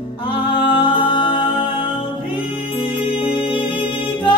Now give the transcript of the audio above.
I'll be